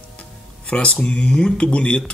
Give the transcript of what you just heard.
Frasco muito bonito.